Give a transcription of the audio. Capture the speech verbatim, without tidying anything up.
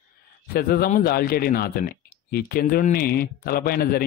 శతతము దాల్చెడి నాతని. ఈ చంద్రుణ్ణి తలపైన ధరించి.